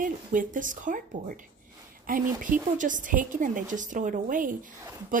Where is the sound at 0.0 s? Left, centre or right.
Right.